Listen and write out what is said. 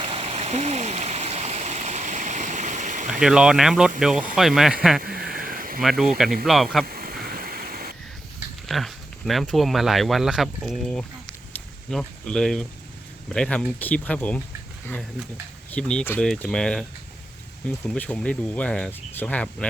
อ่ะเดี๋ยวรอน้ำลดเดี๋ยวค่อยมาดูกันอีกรอบครับ อ่ะน้ำท่วมมาหลายวันแล้วครับ โอ้ เนาะเลย ไม่ได้ทำคลิปครับผม คลิปนี้ก็เลยจะมา ให้คุณผู้ชมได้ดูว่าสภาพน้ำ